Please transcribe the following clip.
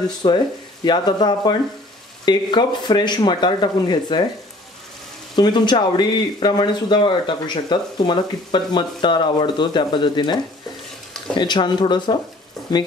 दिसतोय. यात आता आपण 1 कप फ्रेश मटार टाकून घ्यायचं आहे. तुम्ही तुमच्या आवडीप्रमाणे सुद्धा टाकू शकता, तुम्हाला कितपत मटार आवडतो त्या पद्धतीने. हे छान थोडंसं मिक्स.